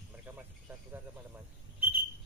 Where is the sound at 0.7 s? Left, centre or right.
Centre.